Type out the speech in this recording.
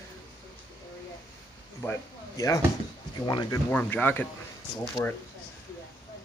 But yeah, if you want a good warm jacket, go for it.